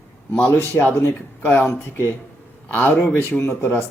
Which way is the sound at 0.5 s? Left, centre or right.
Left.